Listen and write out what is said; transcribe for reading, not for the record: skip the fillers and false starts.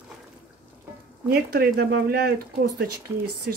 Некоторые добавляют косточки из